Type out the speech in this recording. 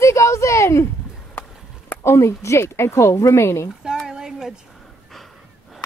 He goes in! Only Jake and Cole remaining. Sorry, language.